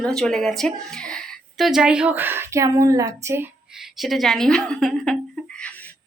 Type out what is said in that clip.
চলে গেছে। তো যাই হোক, কেমন লাগছে সেটা জানিও।